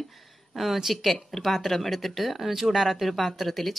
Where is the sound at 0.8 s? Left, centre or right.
Centre.